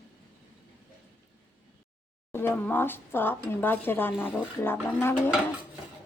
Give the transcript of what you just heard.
મસ્ત આપણી બાજરાના રોટલા બનાવીએ.